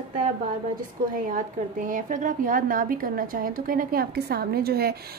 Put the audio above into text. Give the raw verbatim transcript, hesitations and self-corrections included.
सकता है आप बार बार जिसको है याद करते हैं, या फिर अगर आप याद ना भी करना चाहें तो कहीं ना कहीं आपके सामने जो है।